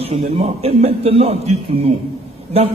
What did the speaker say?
Et maintenant, dites-nous, dans